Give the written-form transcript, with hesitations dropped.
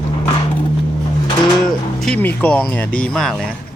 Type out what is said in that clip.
คือที่มีกองเนี่ยดีมากเลยนะ